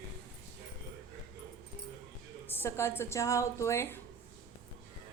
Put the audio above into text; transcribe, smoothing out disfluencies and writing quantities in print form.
सकाळचा चहा होतोय.